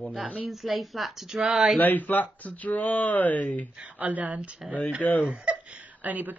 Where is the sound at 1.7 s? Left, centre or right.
Left.